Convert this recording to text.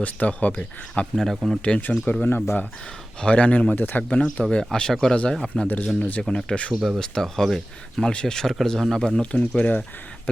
হবে। আপনারা কোনো টেনশন করবেন না বা হয়রানির মধ্যে থাকবে না। তবে আশা করা যায় আপনাদের জন্য যে কোনো একটা সুব্যবস্থা হবে। মালয়েশিয়ার সরকার যখন আবার নতুন করে।